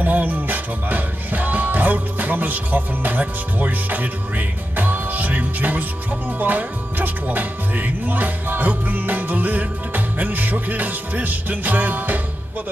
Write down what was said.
Monster Mash. Out from his coffin Drac's voice did ring. Seems he was troubled by just one thing. Opened the lid and shook his fist and said, "What the